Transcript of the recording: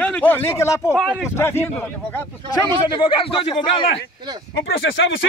Ô, ligue lá pro chefe dos advogados. Chama os advogados, do advogado lá. Vamos processar você.